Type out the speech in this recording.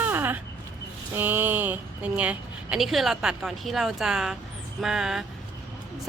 นี่เป็นไง อันนี้คือเราตัดก่อนที่เราจะมา